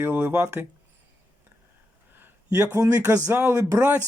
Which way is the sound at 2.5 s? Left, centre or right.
Right.